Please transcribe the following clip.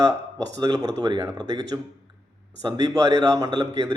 വസ്തുതകൾ പുറത്തു വരികയാണ്. പ്രത്യേകിച്ചും സന്ദീപ് വാര്യർ ആ മണ്ഡലം.